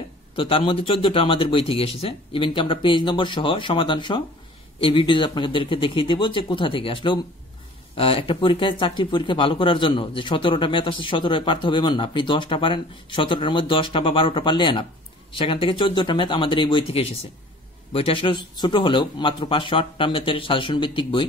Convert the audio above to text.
তো তার মধ্যে 14টা আমাদের বই থেকে এসেছে। ইভেন কি আমরা পেজ নম্বর সহ সমাধান সহ এই ভিডিওতে আপনাদেরকে দেখিয়ে দেবো যে কোথা থেকে আসলেও একটা পরীক্ষায়, চাকরির পরীক্ষা ভালো করার জন্য যে 17টা ম্যাথ আসছে 17 পারতে হবে এমন না, আপনি 10টা পারেন, 17টার মধ্যে 10টা বা 12টা পারলে এনাফ। সেখান থেকে 14টা ম্যাথ আমাদের এই বই থেকে এসেছে। বইটা আসলে ছোট হলেও মাত্র 508টা ম্যাথের সাজেশন ভিত্তিক বই।